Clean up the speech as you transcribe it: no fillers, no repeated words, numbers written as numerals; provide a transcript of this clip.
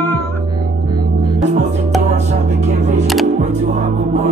Supposed to do, I shop at Campus. Work too hard, but boy.